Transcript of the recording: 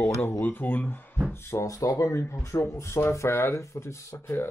Under hovedpuden. Så stopper min pension, så er jeg færdig, fordi så kan jeg.